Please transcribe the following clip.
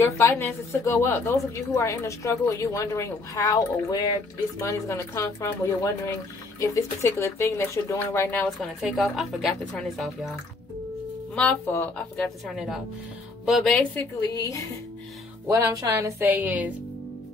Your finances to go up. Those of you who are in a struggle and you're wondering how or where this money is going to come from, or you're wondering if this particular thing that you're doing right now is going to take off. I forgot to turn this off, y'all. My fault. I forgot to turn it off. But basically, what I'm trying to say is,